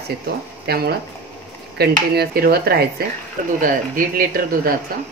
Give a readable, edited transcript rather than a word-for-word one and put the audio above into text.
येतो, त्यामुळं कंटिन्युअस फिरवत राहायचं. 1.5 लिटर दुधाचं.